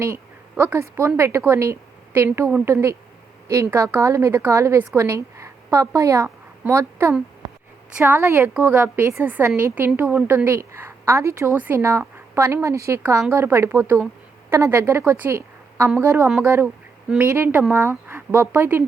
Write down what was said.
ఒక స్పూన్ పెట్టుకొని తింటూ ఉంటుంది. ఇంకా కాలు మీద కాలు వేసుకొని పప్పాయ మొత్తం చాలా ఎక్కువగా పీసెస్ అన్నీ తింటూ ఉంటుంది. అది చూసిన పని మనిషి కంగారు పడిపోతూ తన దగ్గరకు వచ్చి, అమ్మగారు అమ్మగారు, మీరేంటమ్మా బొప్పాయి తింటూ